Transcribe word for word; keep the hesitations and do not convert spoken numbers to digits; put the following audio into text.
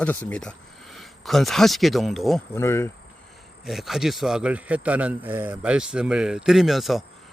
하셨습니다. 근 사십 개 정도 오늘 가지 수확을 했다는 말씀을 드리면서.